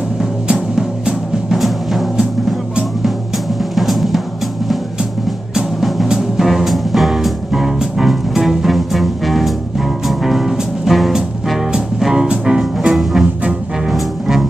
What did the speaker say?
(no speech)